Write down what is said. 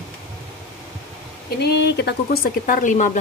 Ini kita kukus sekitar 15